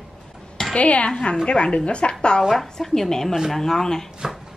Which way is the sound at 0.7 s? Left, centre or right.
Left.